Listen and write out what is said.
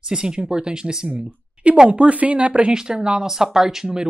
se sentir importante nesse mundo. E bom, por fim, né, pra gente terminar a nossa parte número